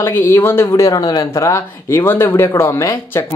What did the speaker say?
ಈ ಒಂದು ವಿಡಿಯೋ ನೋಡಿದ ನಂತರ ಈ ಒಂದು ವಿಡಿಯೋ ಕೂಡ ಒಮ್ಮೆ ಚೆಕ್.